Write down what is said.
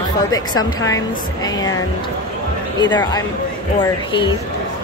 Phobic sometimes, and either I'm or he.